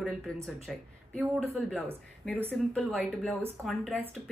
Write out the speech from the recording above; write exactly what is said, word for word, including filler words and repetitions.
Prints వచ్చాయి. Beautiful blouse. మీరు simple white blouse contrast.